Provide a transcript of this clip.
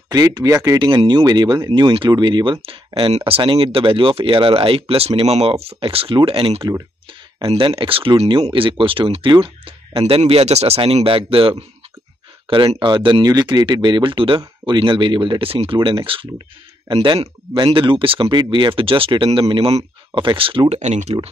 We are creating a new variable, new include variable, and assigning it the value of ARRI plus minimum of exclude and include, and then exclude new is equals to include, and then we are just assigning back the current the newly created variable to the original variable, that is include and exclude. And then when the loop is complete, we have to just return the minimum of exclude and include.